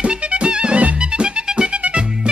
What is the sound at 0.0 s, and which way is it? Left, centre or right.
Music, right.